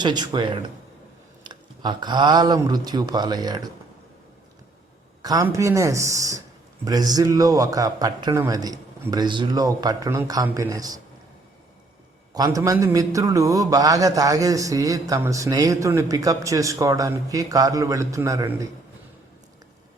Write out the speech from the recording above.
చచ్చిపోయాడు, అకాల మృత్యు పాలయ్యాడు. కాంపినెస్ బ్రెజిల్లో ఒక పట్టణం అది. బ్రెజిల్లో ఒక పట్టణం కాంపినెస్. కొంతమంది మిత్రులు బాగా తాగేసి తమ స్నేహితుడిని పికప్ చేసుకోవడానికి కారులో వెళుతున్నారండి.